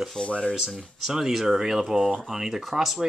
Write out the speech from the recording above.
Beautiful letters, and some of these are available on either Crossway.